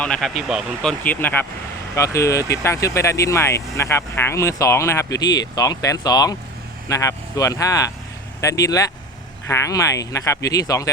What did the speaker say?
นะครับที่บอกตรงต้นคลิปนะครับ ก็คือติดตั้งชุดไปดันดินใหม่นะครับ หางมือ2นะครับอยู่ที่ 202,000นะครับ ส่วนถ้าดันดินและ หางใหม่นะครับอยู่ที่